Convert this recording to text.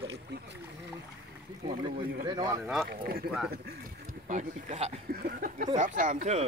หมดลงอยู่ได้เนาะ เนาะ ซับสามเทื่อ